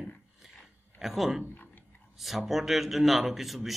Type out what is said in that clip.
এখন সাপোর্টের জন্য আরও কিছু বিষয়।